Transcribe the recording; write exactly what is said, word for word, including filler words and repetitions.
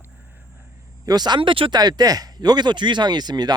요 쌈배추 딸 때 여기서 주의사항이 있습니다.